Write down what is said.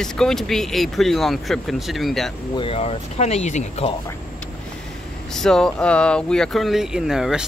It's going to be a pretty long trip considering that we are kind of using a car. So we are currently in a rest